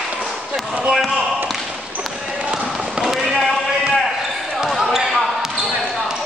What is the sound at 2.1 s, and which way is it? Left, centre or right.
Basketball bounce, centre.